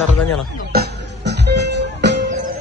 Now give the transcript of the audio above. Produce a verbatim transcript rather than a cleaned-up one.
Daniela.